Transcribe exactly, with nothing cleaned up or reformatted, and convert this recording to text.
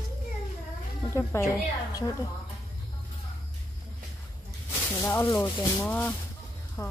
Cho phải cho đi. Là ô lô thì mua.